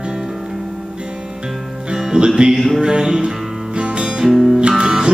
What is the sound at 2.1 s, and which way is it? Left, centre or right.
Music, right.